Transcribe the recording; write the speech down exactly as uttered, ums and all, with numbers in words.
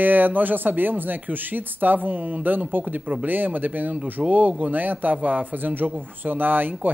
É, nós já sabemos, né, que os cheats estavam dando um pouco de problema, dependendo do jogo, né? Tava fazendo o jogo funcionar incorretamente.